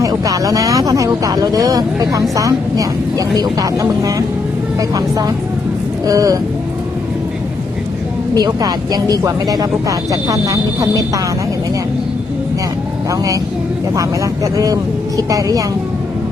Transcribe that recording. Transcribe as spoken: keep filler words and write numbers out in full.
ให้โอกาสแล้วนะ ท่านให้โอกาสเราเด้อไปทำซะ เนี่ย ยังมีโอกาสนะมึงนะ ไปทำซะ เออ มีโอกาสยังดีกว่าไม่ได้รับโอกาสจากท่านนะนี่ท่านเมตตานะเห็นไหมเนี่ย เนี่ยเอาไง จะถามไหมล่ะ จะเริ่มคิดได้หรือยัง